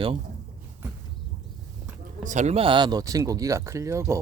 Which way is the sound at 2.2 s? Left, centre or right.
Right.